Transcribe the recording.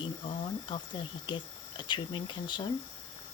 On after he gets a treatment cancelled.